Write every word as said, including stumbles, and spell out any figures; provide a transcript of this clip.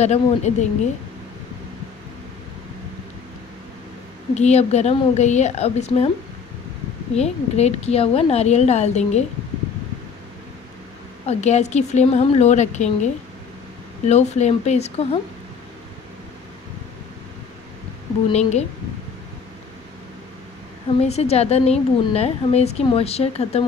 गर्म होने देंगे। घी अब गर्म हो गई है। अब इसमें हम ये ग्रेट किया हुआ नारियल डाल देंगे और गैस की फ्लेम हम लो रखेंगे। लो फ्लेम पे इसको हम भूनेंगे। हमें इसे ज़्यादा नहीं भूनना है, हमें इसकी मॉइस्चर ख़त्म।